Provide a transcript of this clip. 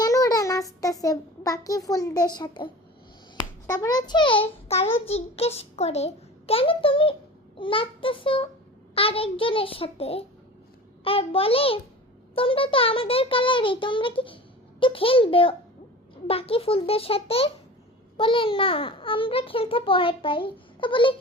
কেন ওরা নাচতেছে বাকি ফুলদের সাথে? তারপর হচ্ছে কালো জিজ্ঞেস করে, কেন তুমি নাচতেছো আরেকজনের সাথে? আর বলে, তোমরা তো আমাদের কালারই, তোমরা কি একটু খেলবে বাকি ফুলদের সাথে? বলে, না, আমরা খেলতে ভয় পাই। তা বলে।